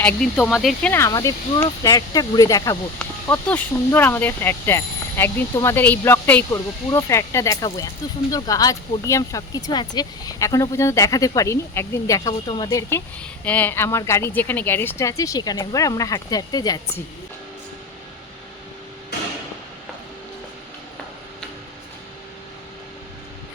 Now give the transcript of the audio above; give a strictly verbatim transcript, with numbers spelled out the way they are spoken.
একদিন তোমাদেরকে না আমাদের পুরো ফ্ল্যাটটা ঘুরে দেখাবো, কত সুন্দর আমাদের ফ্ল্যাটটা। একদিন তোমাদের এই ব্লগটাই করব, পুরো ফ্ল্যাটটা দেখাবো। এত সুন্দর গাছ, পোডিয়াম সব কিছু আছে, এখনও পর্যন্ত দেখাতে পারিনি, একদিন দেখাবো তোমাদেরকে। আমার গাড়ি যেখানে গ্যারেজটা আছে সেখানে একবার আমরা হাঁটতে হাঁটতে যাচ্ছি।